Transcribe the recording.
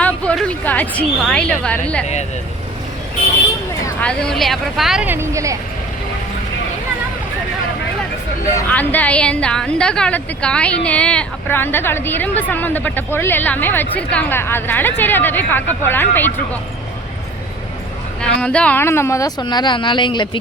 பொருள் காட்சி வாயில வரல. அதுவும் இல்லை. அப்புறம் பாருங்க நீங்களே. அந்த அந்த காலத்து காயினு, அப்புறம் அந்த காலத்து இரும்பு சம்மந்தப்பட்ட பொருள் எல்லாமே வச்சிருக்காங்க. அதனால சரி அதை போய் பார்க்க போகலான்னு போயிட்டு இருக்கோம். நாங்கள் வந்து ஆனந்தமாக தான் சொன்னார். அதனால எங்களை.